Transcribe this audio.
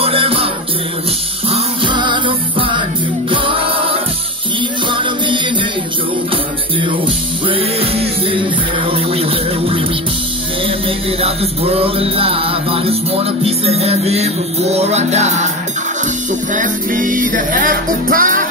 Mountains. I'm trying to find you, God. Keep trying to be an angel, but I'm still raising hell. Can't make it out this world alive. I just want a piece of heaven before I die. So pass me the apple pie.